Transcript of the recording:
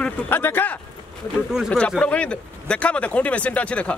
ଦେଖା ଚାପୁଡ଼ା କାହିଁ ଦେଖା ମତେ, କୋଉଠି ମେସିନ୍ଟା ଅଛି ଦେଖା।